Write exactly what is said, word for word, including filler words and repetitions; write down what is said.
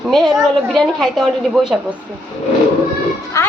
মেহের হলো বিরিয়ানি খাইতে অলরেডি বসে পড়ছে।